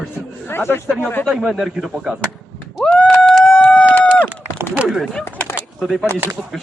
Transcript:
A tak serio, dodajmy energii do pokazu. Mój rytm. Tutaj pani się podpisze.